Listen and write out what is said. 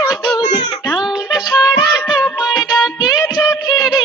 দূরে, দাও না সাড়া তোমায় ডাকে চোখের।